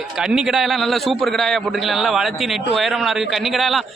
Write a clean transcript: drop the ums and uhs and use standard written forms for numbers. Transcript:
கன்னி கிடாயெல்லாம் நல்லா சூப்பர் கிடாயா போட்டிருக்கீங்க. நல்லா வளர்த்தி நெட்டு உயரம்லாம் இருக்குது. கன்னி கிடாயெல்லாம்.